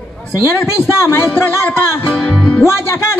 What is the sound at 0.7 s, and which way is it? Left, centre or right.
Music, left.